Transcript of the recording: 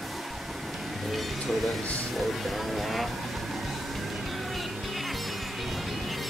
Toadette is slowed down a lot.